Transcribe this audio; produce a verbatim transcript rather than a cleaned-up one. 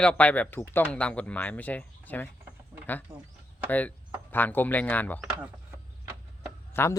เราไปแบบถูกต้องตามกฎหมายไม่ใช่ใช่ไหม ฮะ ไปผ่านกรมแรงงานบ่ ครับ สาม